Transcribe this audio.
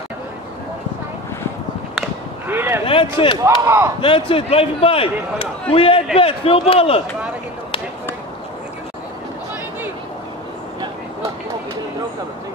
That's it. That's it. Blijf erbij. Goeie at-bat, veel ballen. Ja, kom op, ik wil het droog hebben.